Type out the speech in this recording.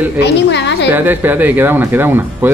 Hay ninguna más. Espérate, espérate, que queda una, queda una.